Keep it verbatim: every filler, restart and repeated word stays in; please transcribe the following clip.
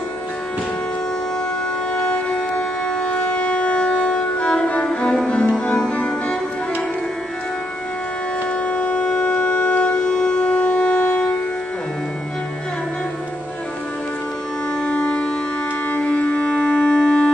(no speech)